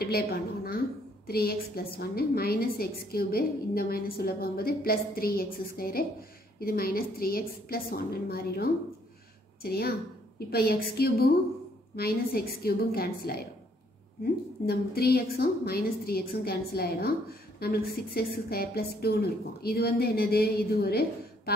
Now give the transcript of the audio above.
Multiply பண்ணோம்னா 3x plus 1 minus x cube, இந்த minus உள்ள போகும்போது plus 3x square, இது minus 3x plus 1ன்னு மாறிடும். சரியா? இப்போ எக்ஸ் க்யூபும் மைனஸ் எக்ஸ் க்யூபும் கேன்சல் ஆயிரும். இந்த 3 எக்ஸும் மைனஸ் 3 எக்ஸும் கேன்சல் ஆகிடும். நம்மளுக்கு 6x square plus 2ன்னு இருக்கும். இது வந்து என்னது? இது ஒரு